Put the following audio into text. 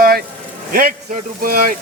61 रुपये.